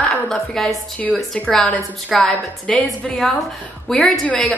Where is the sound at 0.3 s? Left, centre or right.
Centre.